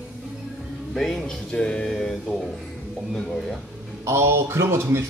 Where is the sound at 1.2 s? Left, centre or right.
Centre.